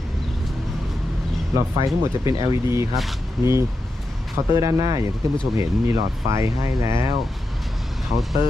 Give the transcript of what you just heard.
หลอดไฟทั้งหมดจะเป็น LED ครับ มี เคาน์เตอร์ด้านหน้าอย่างที่ท่านผู้ชมเห็นมีหลอดไฟให้แล้ว เคาน์เตอ